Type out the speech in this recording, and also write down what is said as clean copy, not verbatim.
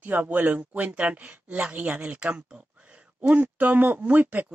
tío abuelo encuentran la guía del campo. Un tomo muy peculiar.